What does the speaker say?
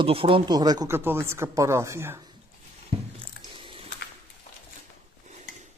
До фронту греко-католицька парафія.